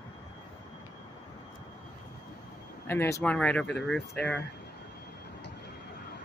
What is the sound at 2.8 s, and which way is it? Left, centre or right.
Speech, centre.